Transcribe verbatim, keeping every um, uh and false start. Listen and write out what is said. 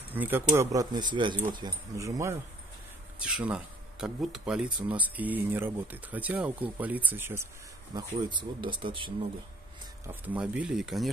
Никакой обратной связи. Вот я нажимаю, тишина. Как будто полиция у нас и не работает. Хотя около полиции сейчас находится вот достаточно много автомобилей. И, конечно,